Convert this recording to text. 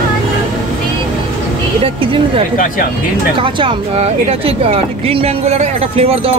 এটা কি জিনিস? কাঁচা আম, গ্রিন। কাঁচা আম। এটা হচ্ছে গ্রিন ম্যাঙ্গোলের একটা ফ্লেভার দেওয়া।